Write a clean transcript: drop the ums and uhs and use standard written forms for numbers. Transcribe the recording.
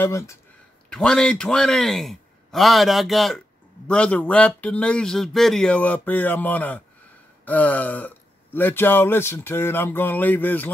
7th, 2020. All right, I got Brother Rapta News' video up here. I'm going to let y'all listen to, and I'm going to leave his